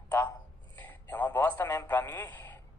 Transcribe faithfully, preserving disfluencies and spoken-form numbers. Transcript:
Tá? É uma bosta mesmo. Pra mim,